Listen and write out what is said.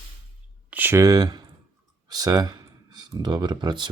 Чи все добре працює.